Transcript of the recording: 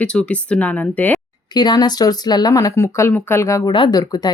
చూపిస్తున్నాను అంతే. కిరాణా స్టోర్స్లలో మనకు ముక్కలు ముక్కలుగా కూడా దొరుకుతాయి.